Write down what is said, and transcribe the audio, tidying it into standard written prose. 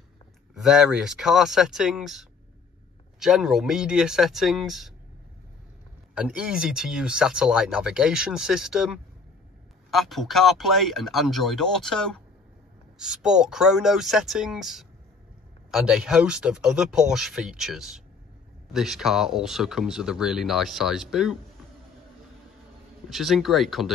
various car settings, general media settings, an easy to use satellite navigation system, Apple CarPlay and Android Auto, Sport Chrono settings, and a host of other Porsche features. This car also comes with a really nice sized boot, which is in great condition.